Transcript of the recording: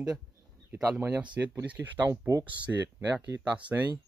Que tá de manhã cedo, por isso que está um pouco seco, né? Aqui tá sem.